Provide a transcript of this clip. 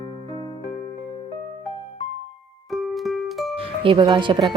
हे बघा, अशा प्रकारे.